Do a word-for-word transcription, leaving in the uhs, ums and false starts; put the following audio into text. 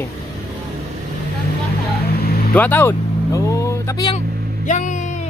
Dua tahun. Oh, tapi yang yang.